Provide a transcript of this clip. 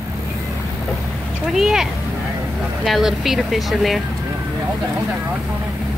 Where he at? Got a little feeder fish in there. Hold that rod for me.